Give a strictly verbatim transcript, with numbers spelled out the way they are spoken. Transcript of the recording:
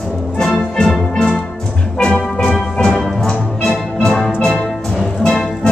(no speech)